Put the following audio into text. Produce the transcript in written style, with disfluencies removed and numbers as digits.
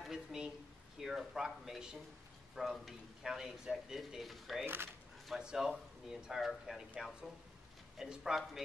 With me here a proclamation from the County Executive, David Craig, myself, and the entire County Council. And this proclamation